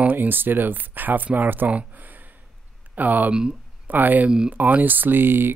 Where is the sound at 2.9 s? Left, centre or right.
Right.